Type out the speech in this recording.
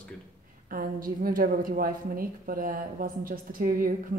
Good. And you've moved over with your wife, Monique, but it wasn't just the two of you coming.